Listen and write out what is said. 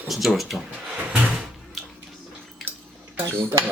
진짜 맛있다. 지금 딱.